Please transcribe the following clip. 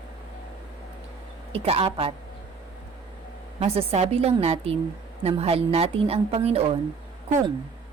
Ikaapat, masasabi lang natin na mahal natin ang Panginoon kung